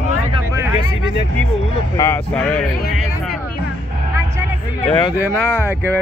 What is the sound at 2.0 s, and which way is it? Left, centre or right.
Speech, centre.